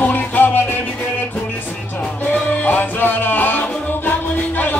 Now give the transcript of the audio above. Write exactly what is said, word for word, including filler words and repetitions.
Tulikaba n'ebigere tulisita. Azaala.